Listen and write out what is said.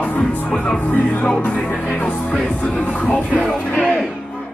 Boots when I reload, nigga, ain't no space in the coat. Okay.